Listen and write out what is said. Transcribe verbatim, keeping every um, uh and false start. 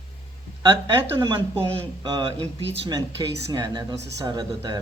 At eto naman pong uh, impeachment case nga na si Sara Duterte.